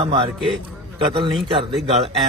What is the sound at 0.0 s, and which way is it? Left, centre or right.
A man's voice, centre.